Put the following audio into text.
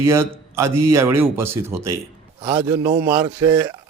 आदी यावेळी उपस्थित होते. आज जो 9 मार्च से.